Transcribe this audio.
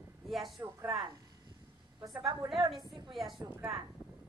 Ya shukrani, kwa sababu leo ni siku ya shukrani.